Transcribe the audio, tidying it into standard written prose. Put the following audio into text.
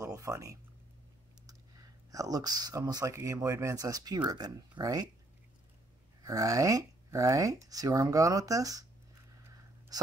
Little funny. That looks almost like a Game Boy Advance SP ribbon, right? Right? Right? See where I'm going with this? So